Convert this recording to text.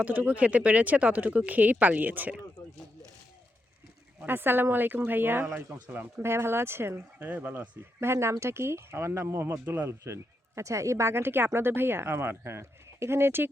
যতটুকু খেতে পেরেছে ততটুকু খেয়েই পালিয়েছে। আসসালামু আলাইকুম ভাইয়া। ওয়ালাইকুম সালাম। ভাইয়া ভালো আছেন? হ্যাঁ, ভালো আছি। ভাইয়ার নামটা কি? আমার নাম মোহাম্মদ দুলাল হোসেন। আচ্ছা, এই বাগানটা কি আপনাদের ভাইয়া? আমার, হ্যাঁ। এখানে ঠিক